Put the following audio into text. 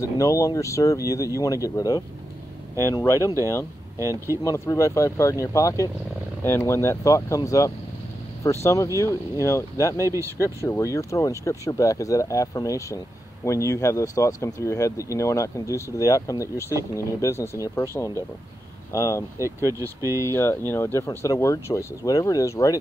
That no longer serve you that you want to get rid of, and write them down and keep them on a 3x5 card in your pocket. And when that thought comes up, for some of you, that may be scripture where you're throwing scripture back as that affirmation when you have those thoughts come through your head that you know are not conducive to the outcome that you're seeking in your business and your personal endeavor. It could just be, a different set of word choices. Whatever it is, write it.